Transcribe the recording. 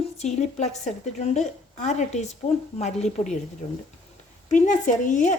Chilli flakes എടുത്തിട്ടുണ്ട്. 1/2 teaspoon മല്ലിപ്പൊടി എടുത്തിട്ടുണ്ട്. പിന്നെ ചെറിയ